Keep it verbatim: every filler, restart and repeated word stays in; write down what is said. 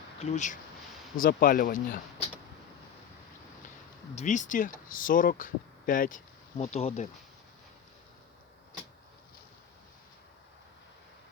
Ключ запалювання. двісті сорок п'ять мотогодин.